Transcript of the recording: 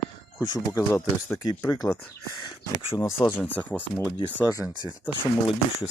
Хочу показати ось такий приклад. Якщо на саджанцях у вас молоді саджанці, та що молоді, що